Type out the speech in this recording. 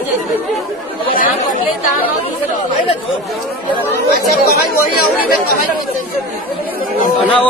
ना।